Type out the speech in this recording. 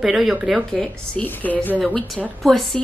Pero yo creo que sí, que es de The Witcher. Pues sí,